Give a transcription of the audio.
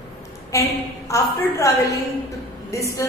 And after traveling distance.